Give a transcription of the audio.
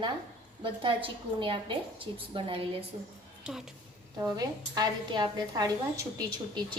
બધા ચીકુની આપણે ચિપ્સ બનાવી લેશું. તો હવે આ રીતે આપણે થાળીમાં છૂટી છૂટી.